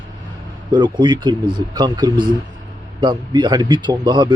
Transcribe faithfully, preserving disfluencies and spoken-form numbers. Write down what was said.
Böyle koyu kırmızı, kan kırmızından bir hani bir ton daha böyle.